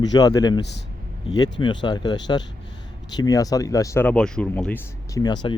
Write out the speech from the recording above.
Mücadelemiz yetmiyorsa arkadaşlar, kimyasal ilaçlara başvurmalıyız. Kimyasal